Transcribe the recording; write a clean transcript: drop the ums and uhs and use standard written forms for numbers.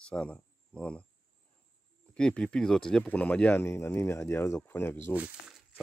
Sana, unaona. Lakini pilipili zote japo kuna majani na nini hajaweza kufanya vizuri.